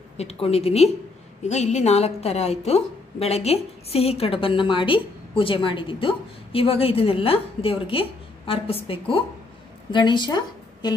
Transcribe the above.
ಇಟ್ಕೊಂಡಿದ್ದೀನಿ. ಈಗ ಇಲ್ಲಿ 4 ಥರ ಆಯಿತು. ಬೆಳಗ್ಗೆ ಸಿಹಿ ಕಡುಬನ್ನು ಮಾಡಿ ಪೂಜೆ ಮಾಡಿದ್ದು. ಇವಾಗ ಇದನ್ನೆಲ್ಲ ದೇವ್ರಿಗೆ ಅರ್ಪಿಸ್ಬೇಕು. ಗಣೇಶ.